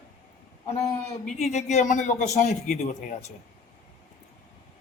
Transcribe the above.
અને બીજી જગ્યાએ માની લો કે 60 ગીધવ થયા છે.